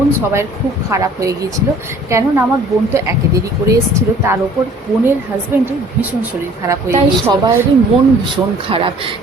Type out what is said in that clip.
সবাই খুব খারাপ হয়ে গিয়েছিল, কেননা আমার বোন তো একে দেরি করে এসেছিলো, তার ওপর বোনের হাজব্যান্ডের ভীষণ শরীর খারাপ হয়ে তাই সবারই মন ভীষণ খারাপ।